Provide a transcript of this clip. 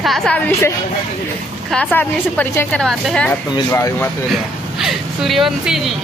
खास आदमी से परिचय करवाते हैं। मत मिलवाओ, मत मिलवाओ। सूर्यवंशी जी।